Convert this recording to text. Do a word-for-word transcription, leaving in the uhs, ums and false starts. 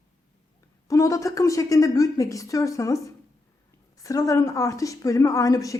Bunu oda takımı şeklinde büyütmek istiyorsanız sıraların artış bölümü aynı bu şekilde.